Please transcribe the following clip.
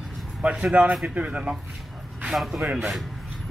ഭക്ഷ്യദാന kit വിതരണം നടത്തുകയുണ്ടായി.